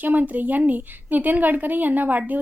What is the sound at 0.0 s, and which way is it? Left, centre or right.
A woman's voice, right.